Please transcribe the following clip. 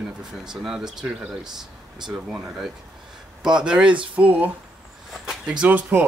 And everything. So now there's two headaches instead of one headache. But there is 4 exhaust ports.